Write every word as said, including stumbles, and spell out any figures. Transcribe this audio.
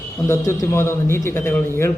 ಒಂದು ಅತ್ಯುತ್ತಮವಾದ ಒಂದು ನೀತಿ ಕಥೆಗಳನ್ನ ಹೇಳ್.